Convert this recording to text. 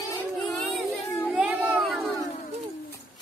Is lemon.